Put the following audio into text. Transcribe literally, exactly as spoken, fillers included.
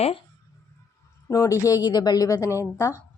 ನೋಡಿ ಹೇಗಿದೆ ಬಳ್ಳಿ ಬದನೆ ಅಂತ.